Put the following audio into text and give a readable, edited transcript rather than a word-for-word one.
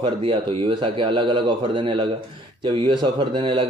दिया तो यूएस आके अलग अलग ऑफर देने लगा। जब यूएस ऑफर देने लगा।